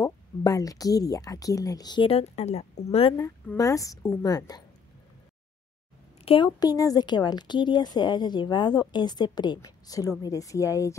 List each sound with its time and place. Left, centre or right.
0.0 s speech: centre
6.2 s speech: left